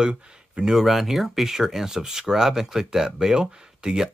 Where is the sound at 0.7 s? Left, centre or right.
Centre.